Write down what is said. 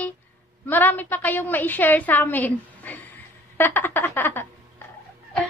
Marami pa kayong mai-share sa amin.